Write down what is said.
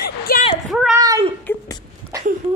Get pranked!